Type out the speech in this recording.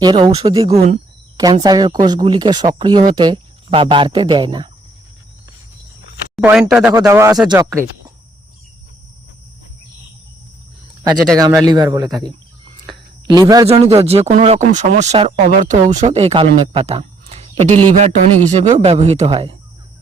এর ঔষধি গুণ ক্যান্সারের কোষগুলিকে সক্রিয় হতে বা বাড়তে দেয় না। পয়েন্টটা দেখো দেওয়া আছে যকৃৎ, বা যেটাকে আমরা লিভার বলে থাকি। লিভারজনিত যে কোনো রকম সমস্যার অব্যর্থ ঔষধ এই কালো মেঘ পাতা। এটি লিভার টনিক হিসেবেও ব্যবহৃত হয়।